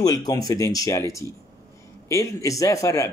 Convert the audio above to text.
وال confidentiality. إيه، إزاي افرق؟